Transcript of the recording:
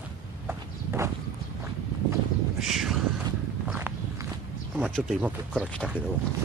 よいしょ。まあちょっと今ここから来たけど。